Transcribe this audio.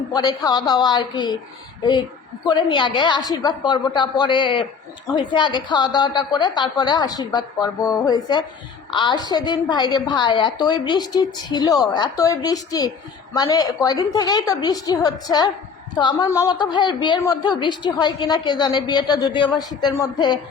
পরে খাওয়া দাওয়া আর কি এই করে নি, আগে আশীর্বাদ পর্বটা পরে হয়েছে, আগে খাওয়া দাওয়াটা করে তারপরে আশীর্বাদ পর্ব হয়েছে। আর সেদিন ভাইরে ভাই এতই বৃষ্টি ছিল, এতই বৃষ্টি, মানে কয়দিন থেকেই তো বৃষ্টি হচ্ছে। তো আমার মামাতো ভাইয়ের বিয়ের মধ্যেও বৃষ্টি হয় কিনা কে জানে, বিয়েটা যদিও বা শীতের মধ্যে।